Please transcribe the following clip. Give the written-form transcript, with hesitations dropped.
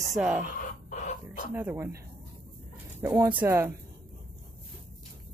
There's another one that wants a.